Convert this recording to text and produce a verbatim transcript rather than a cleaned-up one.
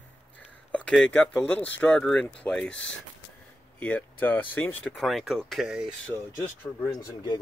Okay, got the little starter in place. It uh, seems to crank okay, so just for grins and giggles,